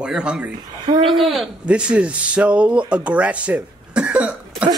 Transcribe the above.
Oh, you're hungry. This is so aggressive.